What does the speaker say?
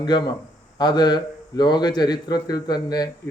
സംഗമം അത് ലോക ചരിത്രത്തിൽ തന്നെ.